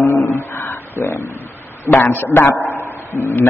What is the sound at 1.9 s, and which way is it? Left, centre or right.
Speech, left.